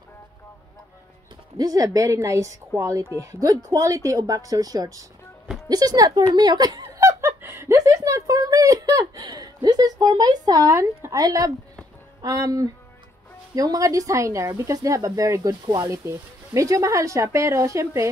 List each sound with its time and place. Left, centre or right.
1.6 s speech: right
7.0 s snicker: right
7.7 s a sound: right
10.8 s speech: right
11.1 s speech: right
16.5 s speech: right